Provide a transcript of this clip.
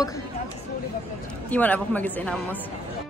Die man einfach mal gesehen haben muss.